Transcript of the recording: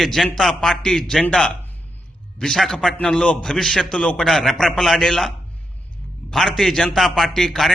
Janata party జెండా విశాఖపట్నంలో భవిష్యత్తులో కూడా రెపరెపలాడేలా భారతీయ జనతా పార్టీ.